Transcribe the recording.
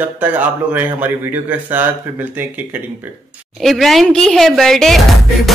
जब तक आप लोग रहे हमारी वीडियो के साथ, फिर मिलते हैं केक कटिंग पे। इब्राहिम की है बर्थडे।